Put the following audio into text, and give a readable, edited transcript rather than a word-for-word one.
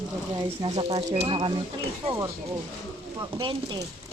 So guys, nasa cashier na kami. 3, 4, oh, 20.